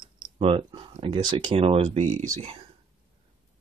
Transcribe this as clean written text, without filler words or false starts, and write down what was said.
But I guess it can't always be easy.